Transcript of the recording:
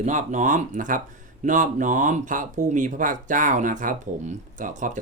นอบน้อมนะครับ นอบน้อมพระผู้มีพระภาคเจ้านะครับ ผมก็ครอบ